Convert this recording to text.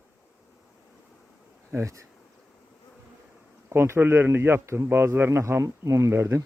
Evet. Kontrollerini yaptım. Bazılarına ham mum verdim.